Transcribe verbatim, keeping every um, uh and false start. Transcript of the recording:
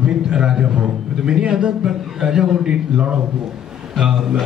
With Raja Bhau. With many others, but Raja Bhau did a lot of work. Uh,